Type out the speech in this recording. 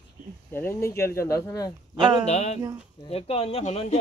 Giờ nên chơi cho đỡ thế nè. Giờ nó đỡ. Giờ có nhá họ nó.